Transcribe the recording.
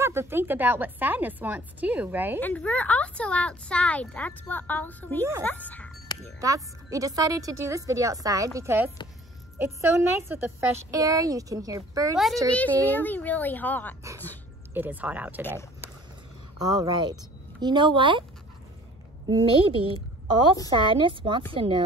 Have to think about what sadness wants too, right? And we're also outside. That's what also makes us happier. We decided to do this video outside because it's so nice with the fresh air. You can hear birds chirping. But it is really, really hot. It is hot out today. All right. You know what? Maybe all sadness wants to know